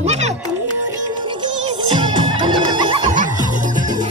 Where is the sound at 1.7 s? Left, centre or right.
Centre.